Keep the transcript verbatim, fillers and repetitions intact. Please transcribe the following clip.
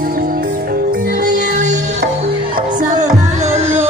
Eling-eling.